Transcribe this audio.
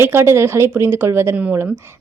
வழிகாட்டுதல்களை புரிந்துகொள்வதன் மூலம்.